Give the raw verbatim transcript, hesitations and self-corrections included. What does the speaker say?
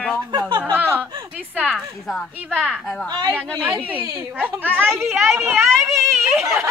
哦，Lisa、 Lisa、 Eva， Eva 两个美女，Ivy，Ivy，Ivy。